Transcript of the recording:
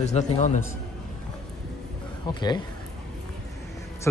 There's nothing on this. Okay. So